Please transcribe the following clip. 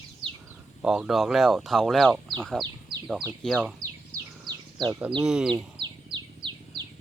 ออกดอกแล้วเถาแล้วนะครับ ดอกกระเจียว แล้วก็มี